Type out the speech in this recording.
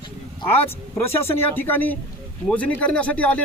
आज प्रशासन या ठिकाणी मोजणी करण्यासाठी आले.